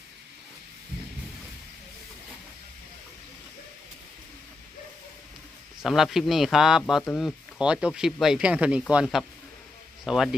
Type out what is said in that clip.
สำหรับคลิปนี้ครับบ่าวตึงขอจบคลิปไว้เพียงเท่านี้ก่อนครับ สวัสดี